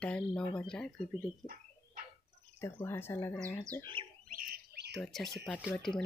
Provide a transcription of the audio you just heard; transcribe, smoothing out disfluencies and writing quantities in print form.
Time 9 बज रहा है, फिर भी देखिए कितना कुहासा लग रहा है यहाँ पे। तो अच्छा से पार्टी वार्टी मना।